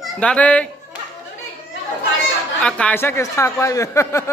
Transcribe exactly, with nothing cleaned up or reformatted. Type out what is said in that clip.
Dade. A kaisa ke tha kwai.